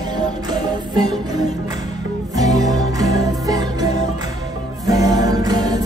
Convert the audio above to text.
Feel good, feel good, feel good, feel good.